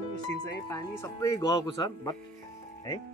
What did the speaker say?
सिँचाइ पानी सबै गएको छ, बट है।